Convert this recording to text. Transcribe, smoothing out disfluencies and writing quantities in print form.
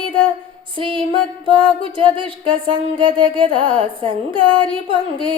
ശ്രീമദ്ബാഹുചതുഷ്ക സംഗതഗദാ സംഗാരി.